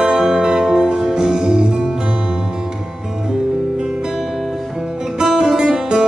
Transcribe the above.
Be alone.